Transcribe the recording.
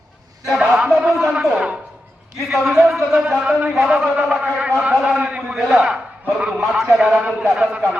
त्या भाषणातून सांगतो की संविधान सभेत जाताना बाबासाहेबांना काय त्रास झाला आणि कुणी दिला, परंतु मागच्या दारातून त्याचाच काम.